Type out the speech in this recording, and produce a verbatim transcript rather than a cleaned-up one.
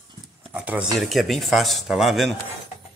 A traseira aqui é bem fácil, tá lá, vendo?